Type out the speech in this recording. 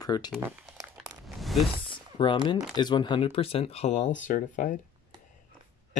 Protein. This ramen is 100% halal certified.